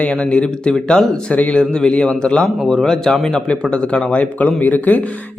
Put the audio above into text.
என நிரூபித்து விட்டால் சிறையிலிருந்து வெளியே வந்துடலாம். ஒருவேளை ஜாமீன் அப்ளை பண்ணுறதுக்கான வாய்ப்புகளும் இருக்குது.